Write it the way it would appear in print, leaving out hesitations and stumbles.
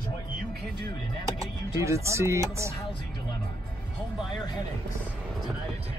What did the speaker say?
What you can do to navigate Utah's Heated seats. Housing dilemma. Home buyer headaches. Tonight at 10.